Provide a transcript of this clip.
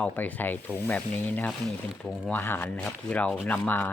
เอาไปใส่ถุงแบบนี้นะครับ นี่เป็นถุงหัวหารนะครับ ที่เรานำมา